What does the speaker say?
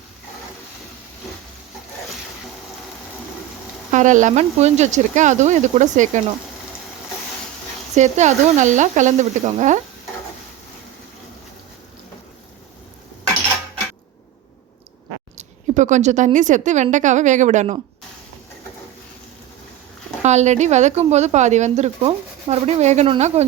அரை லெமன் புழிஞ்சு வச்சுருக்கேன், அதுவும் இது கூட சேர்க்கணும். சேர்த்து அதுவும் நல்லா கலந்து விட்டுக்கோங்க. இப்போ கொஞ்சம் தண்ணி சேர்த்து வெண்டைக்காவை வேக விடணும். ஆல்ரெடி வதக்கும் போது பாதி வந்திருக்கும். மறுபடியும் வேகணுன்னா கொஞ்சம்.